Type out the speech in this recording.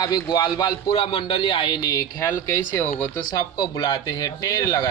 अभी ग्वाल बाल पूरा मंडली आई नहीं, खेल कैसे होगा, तो सबको बुलाते हैं, टेर लगा।